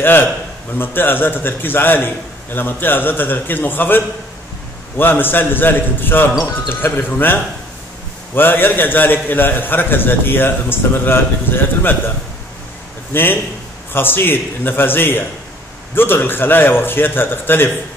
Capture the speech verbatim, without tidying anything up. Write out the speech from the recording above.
من منطقة ذات تركيز عالي إلى منطقة ذات تركيز منخفض، ومثال لذلك انتشار نقطة الحبر في الماء، ويرجع ذلك إلى الحركة الذاتية المستمرة لجزيئات المادة. اثنين، خاصية النفاذية، جدر الخلايا وأغشيتها تختلف.